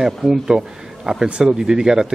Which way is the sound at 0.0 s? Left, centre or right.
Centre.